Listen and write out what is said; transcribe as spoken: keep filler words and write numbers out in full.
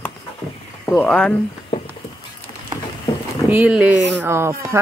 Kuan. Feeling of.